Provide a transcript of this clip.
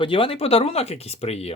Несподіваний подарунок якийсь приємний.